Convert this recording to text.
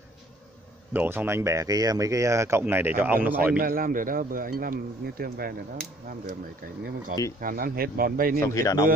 Đổ xong anh bẻ cái mấy cái cọng này để cho ong nó khỏi bị. Làm được đó, bữa anh làm như trường về nữa đó, làm được mấy cái nhưng mà có khả năng hết bọn bay. Sau khi đàn ong.